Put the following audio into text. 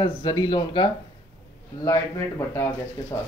जरी loan का light weight दुपट्टा आ गया इसके साथ।